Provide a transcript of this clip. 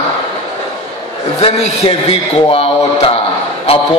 Δεν είχε βίκο αότα από.